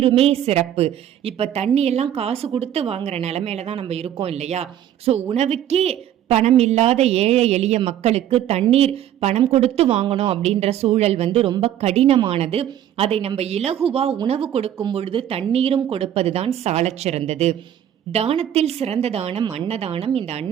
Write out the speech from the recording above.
தண்ணீருமே சிறப்பு. இப்போ தண்ணியெல்லாம் காசு கொடுத்து வாங்குற நிலமையில தான் நம்ம இருக்கோம் இல்லையா? ஸோ உணவுக்கே பணம் இல்லாத ஏழை எளிய மக்களுக்கு தண்ணீர் பணம் கொடுத்து வாங்கணும் அப்படின்ற சூழல் வந்து ரொம்ப கடினமானது. அதை நம்ம இலகுவா உணவு கொடுக்கும் பொழுது தண்ணீரும் கொடுப்பது தான் சாலச் சிறந்தது. தானத்தில் சிறந்த தானம் அன்னதானம். இந்த